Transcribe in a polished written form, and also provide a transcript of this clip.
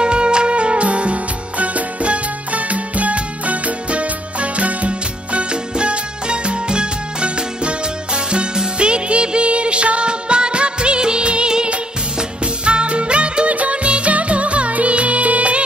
পৃথিবীর সব বাধা পেরিয়ে আমরা দুজনে যাব হারিয়ে।